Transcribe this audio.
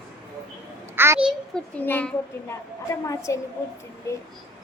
నేను పుట్టిన. నేను పుట్టిన. అత్త మా చెల్లి పుట్టింది.